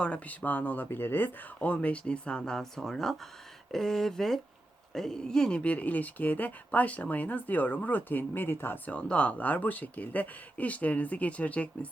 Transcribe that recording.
Sonra pişman olabiliriz. 15 Nisan'dan sonra ve yeni bir ilişkiye de başlamayınız diyorum. Rutin, meditasyon, dualar, bu şekilde işlerinizi geçirecek.